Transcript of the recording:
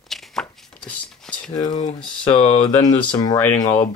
Just two. So then there's some writing all